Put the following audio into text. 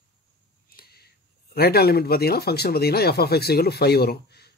Right hand limit பார்த்தீங்கன்னா, function பார்த்தீங்கன்னா f of x equal to 5 வரும்.